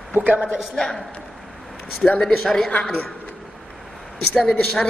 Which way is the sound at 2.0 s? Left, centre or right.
Centre.